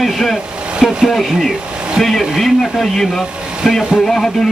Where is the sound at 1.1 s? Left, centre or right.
Centre.